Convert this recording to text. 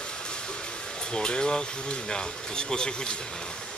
これは古いな、年越し富士だな。